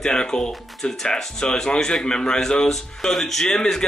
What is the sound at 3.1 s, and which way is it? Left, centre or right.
Speech, centre.